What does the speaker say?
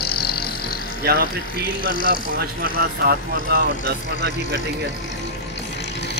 यहाँ पे 3 मरला, 5 मरला, 7 मरला और 10 मरला की कटिंग है।